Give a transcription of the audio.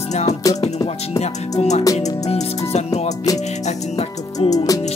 Now I'm ducking and watching out for my enemies, 'cause I know I've been acting like a fool in these.